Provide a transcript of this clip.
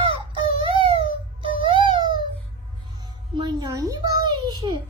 મારી નાની બાવળી છે.